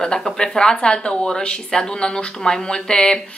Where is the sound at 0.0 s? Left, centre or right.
Centre.